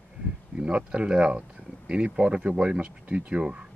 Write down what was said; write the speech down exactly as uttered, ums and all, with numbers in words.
You're not allowed. Any part of your body must protect your.